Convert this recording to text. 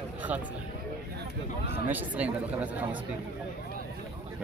11. 15 אם אתה דוחף לעצמך מספיק.